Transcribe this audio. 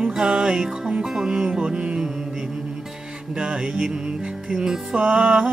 ไห้ของคนบนดิน ได้ยินถึงฟ้า